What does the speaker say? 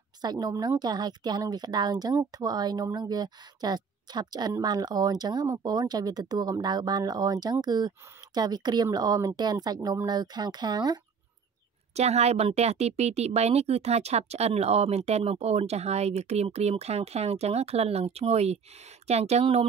សាច់នំហ្នឹងចា ហើយខ្ទះហ្នឹងវាក្តៅអញ្ចឹងធ្វើឲ្យនំហ្នឹងវាចាឆាប់ឆ្អិនបានល្អអញ្ចឹងបងប្អូនចា វាទទួលកម្ដៅបានល្អអញ្ចឹងគឺចាវាក្រៀមល្អមែនទែនសាច់នំនៅខាងខាងចា។ ហើយបន្ទះទី2ទី3នេះគឺថាឆាប់ឆ្អិនល្អមែនទែនបងប្អូនចា ហើយវាក្រៀមក្រៀមខាងខាងអញ្ចឹងក្លិនឡើងឈ្ងុយចា។ អញ្ចឹងនំ